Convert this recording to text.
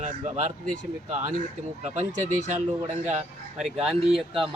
భారతదేశం యొక్క ఆనిముత్యము ప్రపంచ దేశాల్లో కూడా మరి గాంధీ యొక్క.